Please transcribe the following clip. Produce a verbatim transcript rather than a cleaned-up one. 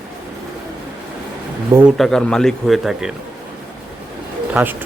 বহু টাকার মালিক হয়ে থাকেন। ফার্স্ট।